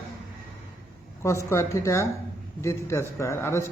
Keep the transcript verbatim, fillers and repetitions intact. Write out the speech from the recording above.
Cos square theta d theta square. R.